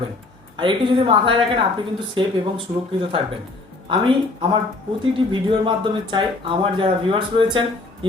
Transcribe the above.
আর এটি যদি মাথায় রাখেন আপনি কিন্তু সেফ এবং সুরক্ষিত থাকবেন। আমি আমার প্রতিটি ভিডিওর মাধ্যমে চাই আমার যারা ভিউয়ার্স রয়েছেন।